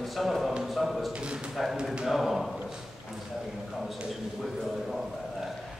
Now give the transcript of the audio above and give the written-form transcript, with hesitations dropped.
Some of us didn't in fact even know Arnquist. I was having a conversation with Wick earlier on about that.